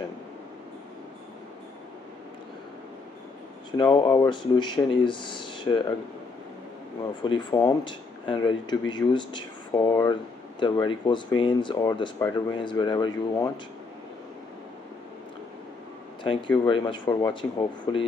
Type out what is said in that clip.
So now our solution is fully formed and ready to be used for the varicose veins or the spider veins, wherever you want. Thank you very much for watching. Hopefully